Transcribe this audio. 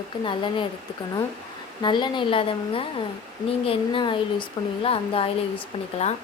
நல்லெண்ணெய் எடுத்துக்கணும். நல்லெண்ணெய் இல்லாதவங்க நீங்கள் என்ன ஆயில் யூஸ் பண்ணுவீங்களோ அந்த ஆயிலை யூஸ் பண்ணிக்கலாம்.